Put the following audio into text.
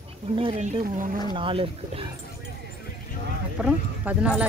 1 2 3 4 இருக்குது. அப்புறம் 14.